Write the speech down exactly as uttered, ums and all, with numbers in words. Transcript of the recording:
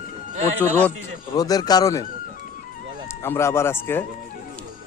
প্রচুর রোদ, রোদের কারণে আমরা আবার আজকে।